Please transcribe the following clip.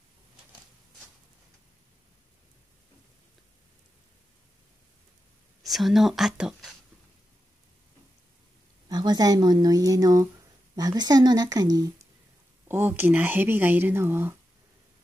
その後、孫左衛門の家のまぐさの中に大きな蛇がいるのを。